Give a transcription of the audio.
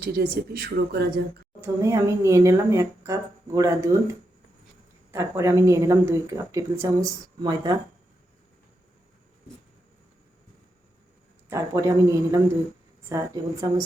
Recipe শুরু করা যাক। প্রথমে আমি নিয়ে নিলাম 1 কাপ গুঁড়া দুধ। তারপরে আমি নিয়ে নিলাম 2 টেবিল চামচ ময়দা। তারপরে আমি নিয়ে নিলাম 2 টেবিল চামচ।